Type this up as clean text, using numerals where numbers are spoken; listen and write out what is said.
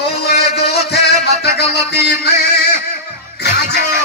रोवेगो थे मत गलती ने।